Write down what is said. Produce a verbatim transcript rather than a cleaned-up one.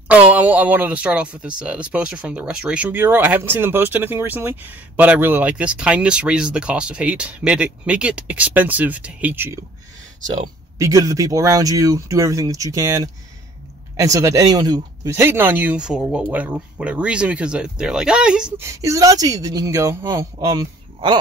Oh, I, I wanted to start off with this, uh, this poster from the Restoration Bureau. I haven't seen them post anything recently, but I really like this. Kindness raises the cost of hate. Make it, make it expensive to hate you. So, be good to the people around you, do everything that you can, and so that anyone who, who's hating on you for what whatever whatever reason, because they're like, ah, he's, he's a Nazi, then you can go, oh, um, I don't.